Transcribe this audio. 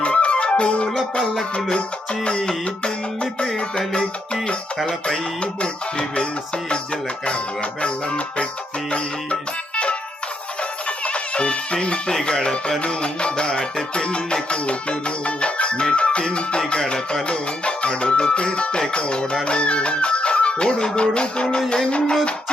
పూల పల్లకిలొచ్చి పిల్లి పీటలెక్కి తలపై బొట్టి వేసి జీలకర్ర బెల్లం పెట్టి పుట్టింటి గడపను దాటి పెళ్లి కూతురు మెట్టింటి గడపలో అడుగు పెట్టె కోడలు. ఒడుదొడుకులు ఎన్నొచ్చి.